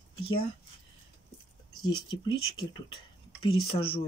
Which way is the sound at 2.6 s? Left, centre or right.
Centre.